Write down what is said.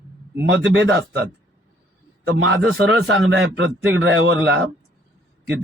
मतभेद असतात. तर माझं सरळ सांगणं आहे प्रत्येक ड्रायव्हरला की.